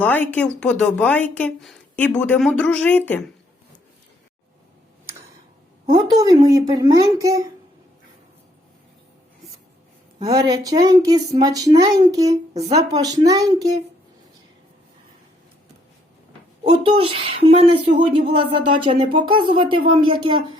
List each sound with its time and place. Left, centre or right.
0.0 s speech: centre
5.8 s speech: centre
10.2 s speech: centre
16.6 s speech: right